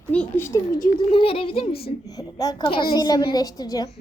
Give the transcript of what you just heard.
Ne işte vücudunu verebilir misin? Ben kafasıyla Kellesini. birleştireceğim.